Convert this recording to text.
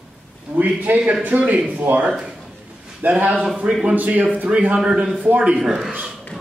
We take a tuning fork that has a frequency of 340 hertz.